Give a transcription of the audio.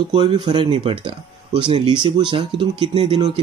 तो कोई भी फर्क नहीं पड़ता। उसने ली से पूछा कि तुम कितने दिनों के